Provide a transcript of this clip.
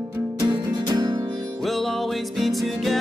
We'll always be together.